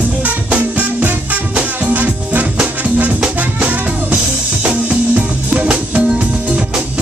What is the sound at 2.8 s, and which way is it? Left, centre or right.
Music, right.